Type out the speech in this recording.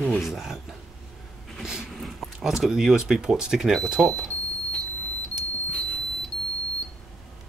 What was that? Oh, it's got the USB port sticking out the top.